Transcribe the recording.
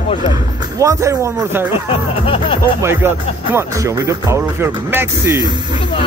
One time, one more time. Oh my God. Come on, show me the power of your Maxi.